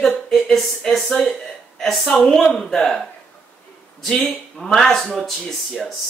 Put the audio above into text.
Essa onda de más notícias.